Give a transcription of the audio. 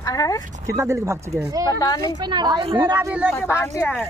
कितना दिल के भाग चुके हैं? पता नहीं। भाई मेरा भी लेके भाग गया है।